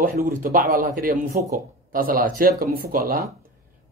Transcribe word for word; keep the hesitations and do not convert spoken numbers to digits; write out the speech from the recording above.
Wax lagu rito bac baa lahaa ka dhiga mufuko, taasa lahaa jeebka mufuko lahaa.